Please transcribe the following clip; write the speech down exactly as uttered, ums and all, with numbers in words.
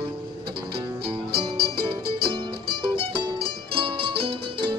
(no speech)